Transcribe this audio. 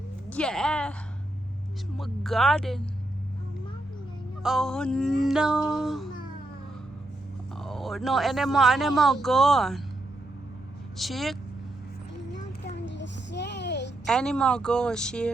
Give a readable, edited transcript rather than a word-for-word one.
Yeah, it's my garden. Oh no. Oh no, animal, animal gone. Chick. Not on the shade. Animal go, chick.